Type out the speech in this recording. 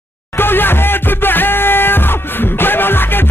Throw your hands in the air. Wave it like it's